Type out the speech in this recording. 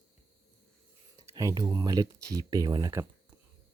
ให้ดูเมล็ดขีเปลวนะครับ